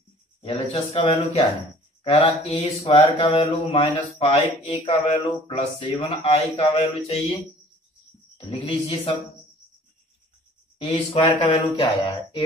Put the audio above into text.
LHS का value क्या है, कह रहा ए स्क्वायर का value minus 5a का value plus 7i का वैल्यू चाहिए, तो लिख लीजिए सब। ए स्क्वायर का वैल्यू क्या आया है?